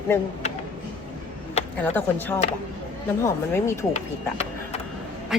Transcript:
นึง แต่แล้วแต่คนชอบอ่ะ น้ำหอมมันไม่มีถูกผิดอ่ะ